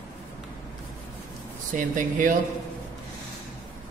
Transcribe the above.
Same thing here.